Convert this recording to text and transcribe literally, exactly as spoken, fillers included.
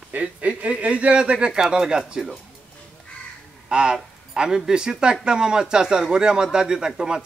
এই এই এই জায়গাতে একটা কাঁঠাল গাছ ছিল, আর আমি বেশি থাকতাম আমার চাচার ঘরে, আমার দাদি থাকতো আমার।